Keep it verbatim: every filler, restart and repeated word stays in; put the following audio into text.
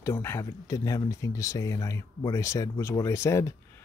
don't have it, didn't have anything to say, and I what I said was what I said.